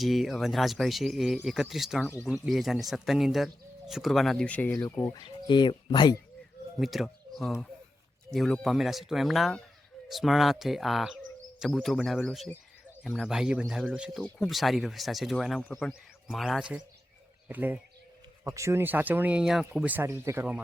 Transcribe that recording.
જે વનરાજભાઈ છે એ 31/3/2017ની અંદર શુક્રવારના દિવસે એ લોકો એ ભાઈ મિત્ર દેવલોક પામેલા છે. તો એમના સ્મરણાર્થે આ ચબૂતરો બનાવેલો છે, એમના ભાઈએ બંધાવેલો છે. તો ખૂબ સારી વ્યવસ્થા છે. જો એના ઉપર પણ માળા છે, એટલે પક્ષીઓની સાચવણી અહીંયા ખૂબ જ સારી રીતે કરવામાં.